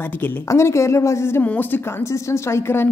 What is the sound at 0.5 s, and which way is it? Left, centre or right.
Speech, left.